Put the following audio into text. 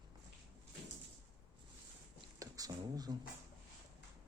Так, санвузол.